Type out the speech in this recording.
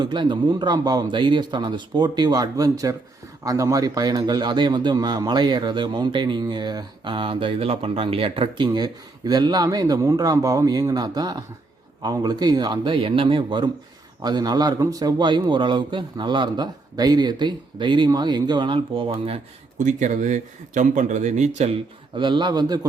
இந்த மூன்றாம் பாவம் தைரியஸ்தானம், அந்த ஸ்போர்ட்டிவ் அட்வென்ச்சர் அந்த மாதிரி பயணங்கள், அதே வந்து மலை ஏறுறது, மவுண்டெயினிங் அந்த இதெல்லாம் பண்ணுறாங்க இல்லையா, ட்ரெக்கிங்கு, இதெல்லாமே இந்த மூன்றாம் பாவம் இயங்குனா தான் அவங்களுக்கு அந்த எண்ணமே வரும். அது நல்லா இருக்கணும். செவ்வாயும் ஓரளவுக்கு நல்லா இருந்தால் தைரியமாக எங்கே வேணாலும் போவாங்க. குதிக்கிறது, ஜம்ப் பண்ணுறது, நீச்சல், அதெல்லாம் வந்து.